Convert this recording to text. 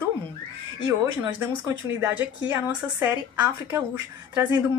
Do mundo. E hoje nós damos continuidade aqui à nossa série África Luxo, trazendo